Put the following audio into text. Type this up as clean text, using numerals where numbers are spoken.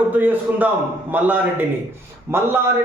గుర్తు చేసుకుందాం మల్లారెడ్డిని. మల్లారెడ్డి.